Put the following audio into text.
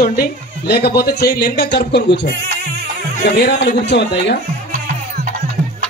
లేకపోతే చైర్లు వెనక జరుపుకొని కూర్చోండి. ఇక వేరే వాళ్ళు కూర్చోవద్దా ఇక.